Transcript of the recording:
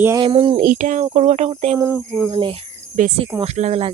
এমন এটা করুয়াটা করতে এমন মানে বেসিক মশলা লাগে।